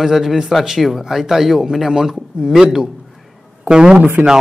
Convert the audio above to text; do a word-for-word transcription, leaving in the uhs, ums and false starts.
Administrativas. Aí tá aí o mnemônico medo, com U no final.